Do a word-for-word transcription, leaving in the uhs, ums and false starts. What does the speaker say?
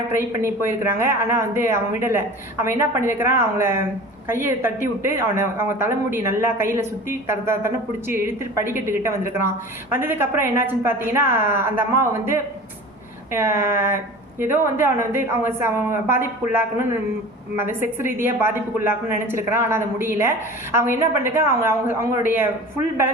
Try பண்ணி போயிருக்கிறாங்க. ஆனால் வந்து அவன் விடலை. அவன் என்ன பண்ணியிருக்கிறான், அவங்கள கையை தட்டி விட்டு அவனை அவங்க தலைமுடி நல்லா கையில் சுற்றி தர தர தரன்னு பிடிச்சி இழுத்துட்டு படிக்கட்டுக்கிட்ட வந்திருக்கிறான். வந்ததுக்கப்புறம் என்னாச்சுன்னு பார்த்தீங்கன்னா, அந்த அம்மாவை வந்து ஏதோ வந்து அவனை வந்து அவங்க அவங்க பாதிப்புக்குள்ளாக்கணும்னு, அந்த செக்ஸ் ரீதியாக பாதிப்புக்குள்ளாக்கணும்னு நினச்சிருக்கிறான். ஆனால் அது முடியல. அவங்க என்ன பண்ணிருக்காங்க, அவங்க அவங்க அவங்களுடைய ஃபுல் பேலன்ஸ்.